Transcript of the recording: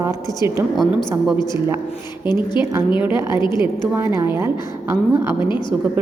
പ്രാർത്ഥിച്ചിട്ടും ഒന്നും സംഭവിച്ചില്ല. എനിക്ക് അങ്ങയുടെ അരികിലെത്തുവാനായാൽ അങ്ങ് അവനെ.